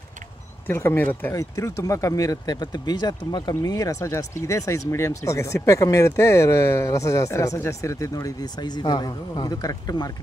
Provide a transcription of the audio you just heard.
ತಿಳು ಕಮ್ಮಿ ಇರುತ್ತೆ. ತಿರುಳು ತುಂಬ ಕಮ್ಮಿ ಇರುತ್ತೆ ಮತ್ತು ಬೀಜ ತುಂಬ ಕಮ್ಮಿ, ರಸ ಜಾಸ್ತಿ. ಇದೇ size, medium size. ಸಿಪ್ಪೆ ಕಮ್ಮಿ ಇರುತ್ತೆ, ರಸ ಜಾಸ್ತಿ. ರಸ ಜಾಸ್ತಿ ಇರುತ್ತೆ. ಇದು ನೋಡಿ, ಇದು ಸೈಜ್ ಇದೆ, ಇದು ಕರೆಕ್ಟ್ ಮಾರ್ಕೆಟ್.